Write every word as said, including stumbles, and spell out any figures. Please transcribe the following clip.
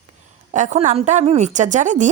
এখন আমটা আমি মিক্সচার জারে দিয়ে।